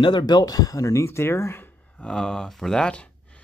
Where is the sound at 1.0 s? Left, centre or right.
Left.